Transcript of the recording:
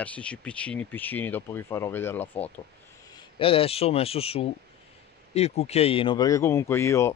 Persici piccini piccini, dopo vi farò vedere la foto. E adesso ho messo su il cucchiaino, perché comunque io